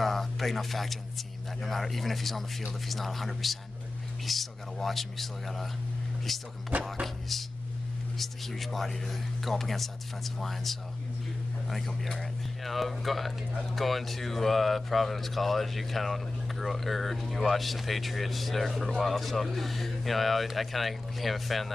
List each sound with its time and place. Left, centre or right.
0.0 s speech: centre
6.7 s speech: right
8.2 s speech: centre